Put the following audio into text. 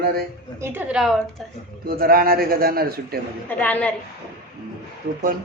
आहे? इथंच राहावं वाटतं. तू तर राहणार आहे का जाणार आहे सुट्ट्यामध्ये? राहणार आहे. तू पण.